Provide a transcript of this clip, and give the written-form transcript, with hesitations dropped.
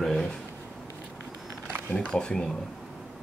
Breath. Any coughing or not?